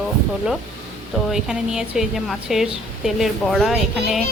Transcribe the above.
হলো। তো এখানে নিয়েছে এই যে মাছের তেলের বড়া, এখানে।